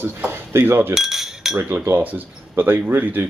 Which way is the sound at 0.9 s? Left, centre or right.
Centre.